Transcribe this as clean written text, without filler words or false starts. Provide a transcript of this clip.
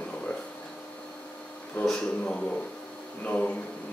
Prošlo je mnogo, mnogo.